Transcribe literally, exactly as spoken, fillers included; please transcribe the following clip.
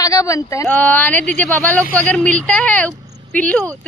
धागा बनता है। आने दीजिए बाबा लोग को, अगर मिलता है पिल्लू। तो।